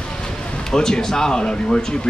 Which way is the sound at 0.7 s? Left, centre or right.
Centre.